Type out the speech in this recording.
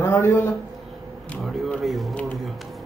गाड़ी वाला। गाड़ी वाला ही होगा और क्या।